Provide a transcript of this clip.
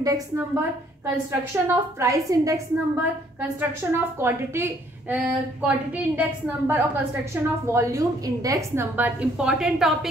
Index number, construction of price index number, construction of quantity index number और construction of volume index number. Important topic.